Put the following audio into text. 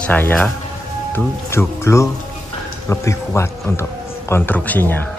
Saya itu joglo lebih kuat untuk konstruksinya.